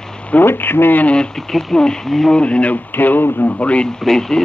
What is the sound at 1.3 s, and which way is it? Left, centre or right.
Speech, centre.